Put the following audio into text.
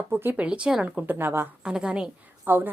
అప్పుకి పెళ్లి చేయాలనుకుంటున్నావా అనగానే, అవునా.